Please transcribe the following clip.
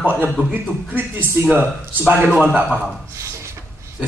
Nampaknya begitu kritis sehingga sebagian orang tak faham. Saya